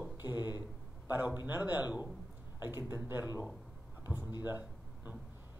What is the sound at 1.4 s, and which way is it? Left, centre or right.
A man's voice, right.